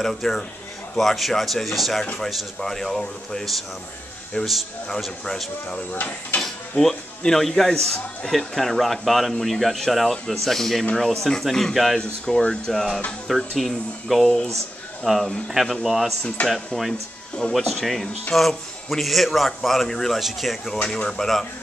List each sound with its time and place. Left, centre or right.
0.0 s a man's voice: centre
4.4 s speech: centre
5.9 s mechanisms: left
6.8 s a man's voice: centre
12.0 s speech: centre
13.6 s a man's voice: centre
20.8 s speech: centre